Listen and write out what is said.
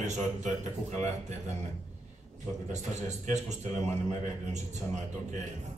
Soitto, että kuka lähtee tänne tästä asiasta keskustelemaan, niin mä erehdyin sitten sanoa, että okei.